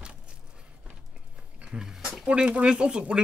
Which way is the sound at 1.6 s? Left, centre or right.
Centre.